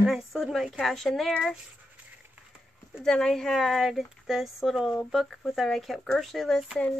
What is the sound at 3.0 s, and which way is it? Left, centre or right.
Speech, centre.